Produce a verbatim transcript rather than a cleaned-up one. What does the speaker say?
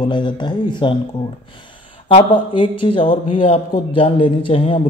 बोला जाता है ईशान कोण। अब एक चीज़ और भी आपको जान लेनी चाहिए।